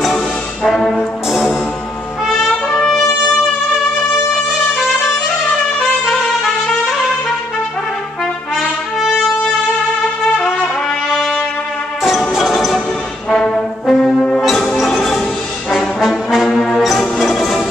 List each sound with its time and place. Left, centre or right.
0.7 s brass instrument: centre
8.5 s trumpet: centre
12.4 s music: centre
13.3 s brass instrument: centre
14.4 s music: centre
16.4 s brass instrument: centre
16.7 s music: centre